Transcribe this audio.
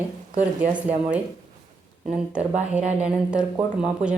गर्दी असल्यामुळे. नंतर बाहेर आल्यानंतर कोटमा पूजन.